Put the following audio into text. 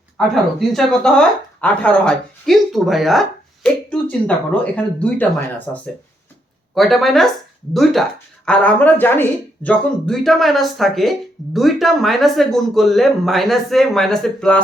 18। 3 6 কত হয়? 18 হয়। কিন্তু ভাইয়া একটু চিন্তা করো, এখানে দুইটা মাইনাস আছে। কয়টা মাইনাস? দুইটা। আর আমরা জানি যখন দুইটা মাইনাস থাকে, দুইটা মাইনাসে গুণ করলে মাইনাসে মাইনাসে প্লাস।